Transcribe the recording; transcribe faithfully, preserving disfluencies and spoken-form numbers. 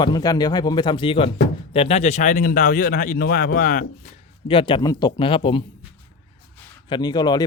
อนเหมือนกันเดี๋ยวให้ผมไปทำสีก่อน แต่น่าจะใช้เงินดาวน์เยอะนะฮะอินโนวาเพราะว่า ยอดจัดมันตกนะครับผม คันนี้ก็รอเรียบ